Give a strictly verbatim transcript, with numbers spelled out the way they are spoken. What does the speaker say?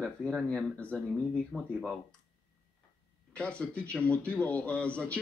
Fotografiranjem zanimivih motivov. Kar se tiče motivov, začel.